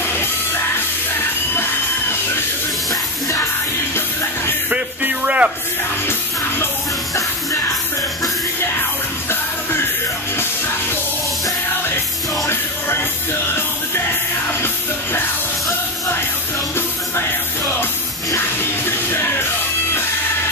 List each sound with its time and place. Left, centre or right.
4.6 s music: right
9.3 s music: left
12.4 s music: left
18.3 s music: left